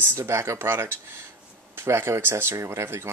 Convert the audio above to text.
This is a tobacco product, tobacco accessory, whatever you want.